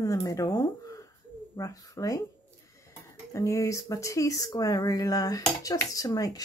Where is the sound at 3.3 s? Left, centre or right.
Left.